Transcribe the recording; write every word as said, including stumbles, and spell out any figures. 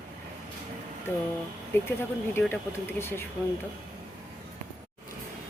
তো দেখতে থাকুন ভিডিওটা প্রথম থেকে শেষ পর্যন্ত।